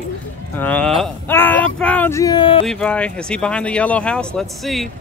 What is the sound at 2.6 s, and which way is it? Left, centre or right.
Speech, centre.